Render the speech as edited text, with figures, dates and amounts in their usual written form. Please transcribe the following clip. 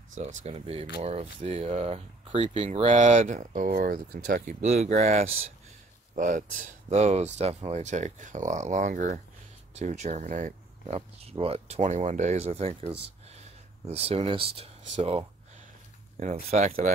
So it's going to be more of the creeping red or the Kentucky bluegrass, but those definitely take a lot longer to germinate. Up to, what, 21 days I think is the soonest. So, you know, the fact that I